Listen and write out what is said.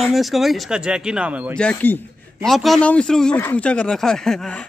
नाम है इसका भाई? इसका जैकी नाम है भाई। जैकी। आपका नाम इसने ऊंचा कर रखा है।